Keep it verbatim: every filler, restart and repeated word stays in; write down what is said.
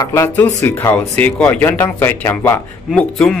กลาจู้สื่อเขาเสก็ย้อนตั้งใจแถมว่ามุกจุ้ม